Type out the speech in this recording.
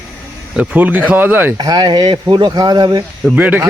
ফুল কি খাওয়া যায়? হ্যাঁ হ্যাঁ, ফুলও খাওয়া যাবে। বেটে।